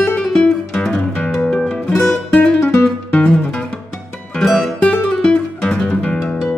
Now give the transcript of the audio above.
(no speech)